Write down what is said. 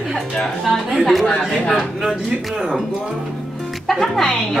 Dạ. Rồi, Cái đứa nó giết nó không có Tắt khách hàng.